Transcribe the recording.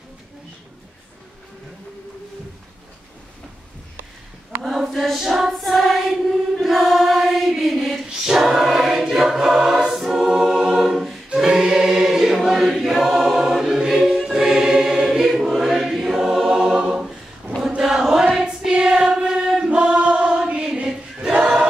Auf der Schatzseiten bleib ich nicht, scheint ja keine Sonne. Dreh die Hol, jodel, dreh die Hol, jo. Und der Holzbärbel mag ich nicht.